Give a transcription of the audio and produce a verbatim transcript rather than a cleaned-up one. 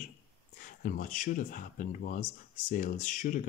And what should have happened was sales should have